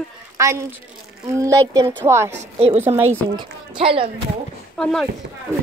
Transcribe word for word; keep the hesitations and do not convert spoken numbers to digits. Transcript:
And megged him twice. It was amazing. Tell him more. I know.